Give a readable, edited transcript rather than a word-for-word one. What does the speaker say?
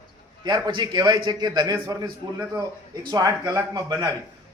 ત્યાર પછી કહેવાય છે કે ધનેશ્વરની સ્કૂલને તો 108 કલાકમાં બનાવી.